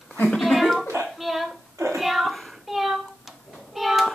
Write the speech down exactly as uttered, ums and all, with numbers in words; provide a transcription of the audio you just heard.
Meow, meow, meow, meow, meow.